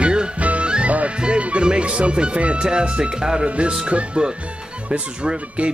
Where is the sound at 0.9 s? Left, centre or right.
Right.